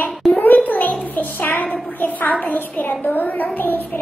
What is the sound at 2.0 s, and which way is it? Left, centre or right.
A woman's voice, left.